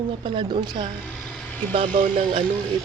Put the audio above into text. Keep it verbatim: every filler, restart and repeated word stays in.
Nga pala doon sa ibabaw ng ano.